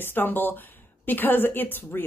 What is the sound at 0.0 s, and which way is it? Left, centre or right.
A woman's voice, left.